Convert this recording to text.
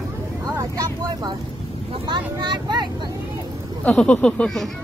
អើចាប់មួយមើលបានងាយពេក។ អូ។